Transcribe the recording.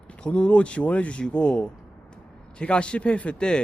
돈으로 지원해 주시고 제가 실패했을 때.